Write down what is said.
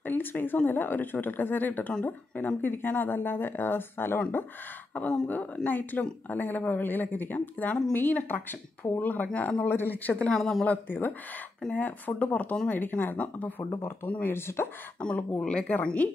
വലിയ സ്പേസ് ഒന്നുമില്ല, ഒരു ചുരുൾ കസേര ഇട്ടിട്ടുണ്ട്. പിന്നെ നമുക്ക് ഇരിക്കാൻ അതല്ലാതെ സ്ഥലമുണ്ട്. അപ്പോൾ നമുക്ക് നൈറ്റിലും അല്ലെങ്കിൽ വെളിയിലൊക്കെ ഇരിക്കാം. ഇതാണ് മെയിൻ അട്രാക്ഷൻ. പൂളിൽ ഇറങ്ങുക എന്നുള്ളൊരു ലക്ഷ്യത്തിലാണ് നമ്മൾ എത്തിയത്. പിന്നെ ഫുഡ് പുറത്തുനിന്ന് മേടിക്കണമായിരുന്നു. അപ്പോൾ ഫുഡ് പുറത്തുനിന്ന് മേടിച്ചിട്ട് നമ്മൾ പൂളിലേക്ക് ഇറങ്ങി.